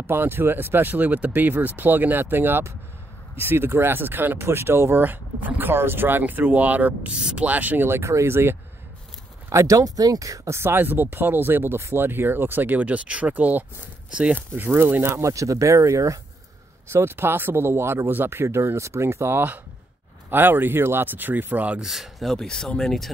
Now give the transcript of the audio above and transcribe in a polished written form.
Onto it, especially with the beavers plugging that thing up. You see the grass is kind of pushed over from cars driving through water, splashing it like crazy. I don't think a sizable puddle's able to flood here. It looks like it would just trickle. See, there's really not much of a barrier. So it's possible the water was up here during the spring thaw. I already hear lots of tree frogs. There'll be so many tonight.